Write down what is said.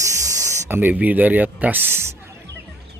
Ambil view dari atas.